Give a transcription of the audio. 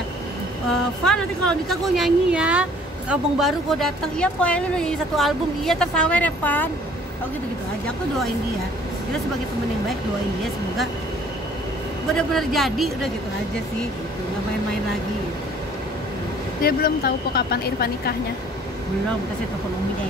Van, nanti kalau nikah gue nyanyi ya, ke Kampung Baru gue datang. Iya Po Eli udah nyanyi satu album, iya tersawer ya Van. Oh gitu-gitu aja, aku doain dia. Kita sebagai temen yang baik doain dia semoga benar-benar jadi, udah gitu aja sih, gitu. Nggak main-main lagi. Gitu. Dia belum tahu po kapan Irfan nikahnya. Belum, kasih telepon Umi deh.